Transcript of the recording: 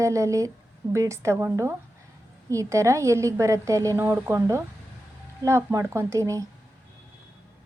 ಅಲ್ಲಿ ಬೀಡ್ಸ್ ತಗೊಂಡು ಈ ಥರ ಎಲ್ಲಿಗೆ ಬರುತ್ತೆ ಅಲ್ಲಿ ನೋಡಿಕೊಂಡು ಲಾಕ್ ಮಾಡ್ಕೊತೀನಿ.